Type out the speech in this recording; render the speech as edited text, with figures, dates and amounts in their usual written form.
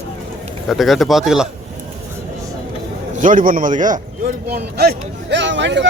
கட்டு கட்டு பார்த்துக்கலாம். ஜோடி போடணுமா அதுக்கு? ஜோடி போடணும்.